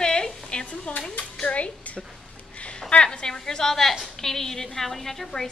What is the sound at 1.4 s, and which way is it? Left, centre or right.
Speech, left.